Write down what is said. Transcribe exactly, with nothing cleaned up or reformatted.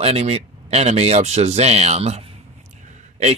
enemy, enemy of Shazam,